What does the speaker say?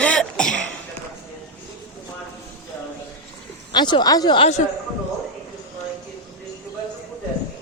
আসো আসো আসো।